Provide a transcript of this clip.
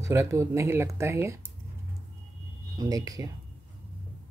खूबसूरत भी उतना ही लगता है ये। देखिए।